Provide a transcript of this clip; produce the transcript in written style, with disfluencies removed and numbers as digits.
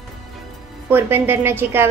પોરબંદર નજીક.